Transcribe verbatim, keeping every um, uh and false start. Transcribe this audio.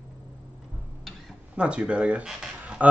Not too bad, I guess.